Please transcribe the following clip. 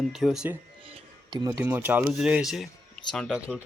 થયો છે, ધીમો ધીમો ચાલુ જ રહે છે. સાંટા થોડું.